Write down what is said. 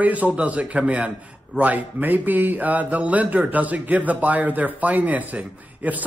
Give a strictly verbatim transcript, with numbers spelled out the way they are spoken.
Appraisal doesn't come in right. Maybe uh, the lender doesn't give the buyer their financing. If